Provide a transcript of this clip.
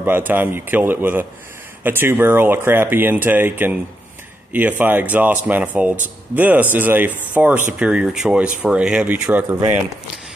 By the time you killed it with a two-barrel, a crappy intake, and EFI exhaust manifolds. This is a far superior choice for a heavy truck or van.